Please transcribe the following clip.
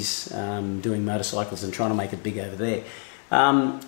Doing motorcycles and trying to make it big over there.